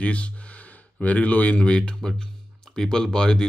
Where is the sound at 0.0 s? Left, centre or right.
Centre.